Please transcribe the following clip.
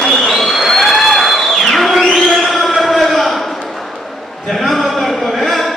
ನಾನು ಮಾತಾಡ್ತಾ ಇಲ್ಲ, ಜನ ಮಾತಾಡ್ತಾರೆ.